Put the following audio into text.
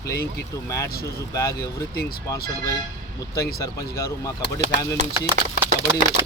Playing kit, mat, shoes, bag, everything sponsored by Muthangi sarpanch గారు. మా kabaddi family నుంచి కబడ్డీ.